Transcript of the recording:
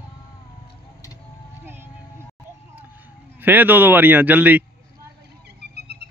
فیر دو دو واریاں، جلدی۔